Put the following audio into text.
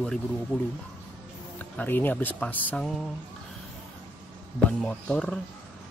2020. Hari ini habis pasang ban motor.